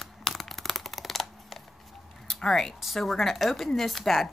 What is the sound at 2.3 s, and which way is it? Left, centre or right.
Speech, centre.